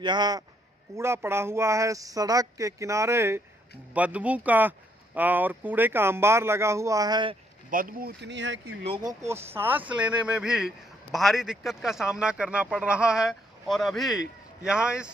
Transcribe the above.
यहाँ कूड़ा पड़ा हुआ है, सड़क के किनारे बदबू का और कूड़े का अंबार लगा हुआ है। बदबू इतनी है कि लोगों को सांस लेने में भी भारी दिक्कत का सामना करना पड़ रहा है। और अभी यहाँ इस